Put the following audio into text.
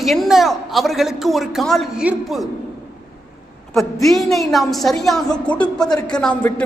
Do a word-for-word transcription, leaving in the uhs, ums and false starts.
என்ன அவர்களுக்கு ஒரு கால் ஈர்ப்பு? அப்ப தீனை நாம் சரியாக கொடுப்பதற்கு நாம் விட்டு.